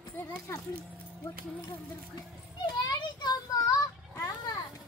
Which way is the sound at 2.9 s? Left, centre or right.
Left.